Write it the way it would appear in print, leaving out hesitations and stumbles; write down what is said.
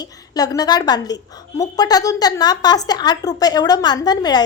लग्नगाठ बांधली. मूकपटातून त्यांना 5 ते 8 रुपये एवढं मानधन मिळायचं.